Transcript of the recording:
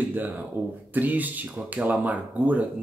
Ou triste, com aquela amargura.